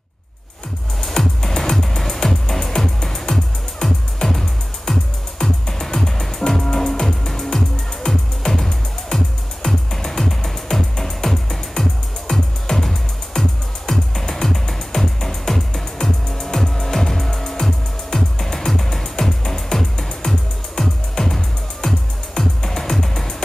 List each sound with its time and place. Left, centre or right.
1.0 s music: centre
12.7 s music: left
13.4 s music: centre